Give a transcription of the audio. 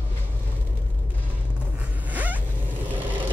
(no speech)